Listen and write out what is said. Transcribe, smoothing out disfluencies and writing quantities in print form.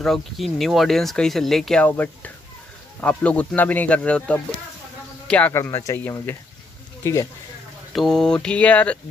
रहा हूँ कि न्यू ऑडियंस कहीं से लेके आओ, बट आप लोग उतना भी नहीं कर रहे हो, तब क्या करना चाहिए मुझे, ठीक है। तो ठीक है यार।